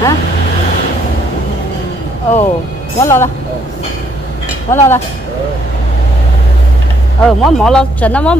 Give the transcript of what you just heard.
Hả? Ồ, món lo là. Món lo là. Món mỏ lo, trận nó món.